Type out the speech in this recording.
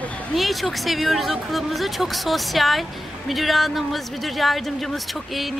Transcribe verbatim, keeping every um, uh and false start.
Niye çok seviyoruz okulumuzu? Çok sosyal, müdür hanımımız, müdür yardımcımız çok iyi.